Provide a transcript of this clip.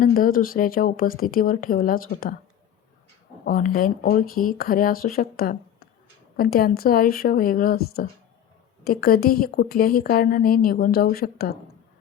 आनंद दुसऱ्याच्या उपस्थितीवर ठेवलाच होता. ऑनलाईन ओळखी खऱ्या असू शकतात, पण त्यांचं आयुष्य वेगळं असतं. ते कधीही कुठल्याही कारणाने निघून जाऊ शकतात.